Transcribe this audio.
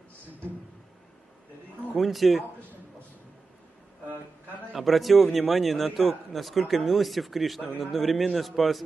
Кунти обратила внимание на то, насколько милостив Кришна. Он одновременно спас.